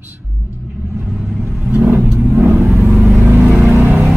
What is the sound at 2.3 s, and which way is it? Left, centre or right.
Vehicle, right.